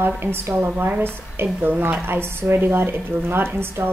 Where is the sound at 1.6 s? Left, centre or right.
Right.